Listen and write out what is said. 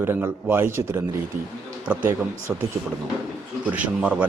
വിവരങ്ങൾ വായിച്ചു തരുന്ന രീതി പ്രത്യേകം ശ്രദ്ധിക്കപ്പെടുന്നു. പുരുഷന്മാർ.